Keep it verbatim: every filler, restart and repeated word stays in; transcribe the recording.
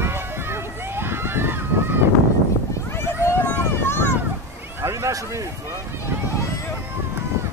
A vi našu Milicu, a?